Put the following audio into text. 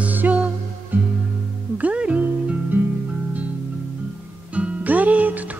Все горит, горит.